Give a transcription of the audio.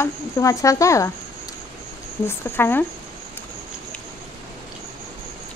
तुम्हें अच्छा लगता है बिस्कुट खाने में?